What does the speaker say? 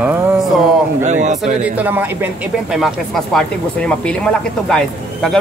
So, gusto nyo dito ng mga event-event, may mga Christmas party, gusto nyo mapili. Malaki to, guys. Gagawin